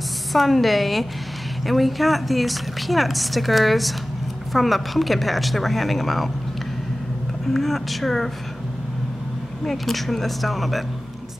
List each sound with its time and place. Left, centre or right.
0.3 s a woman's voice: centre
7.5 s a woman's voice: centre
9.7 s a woman's voice: centre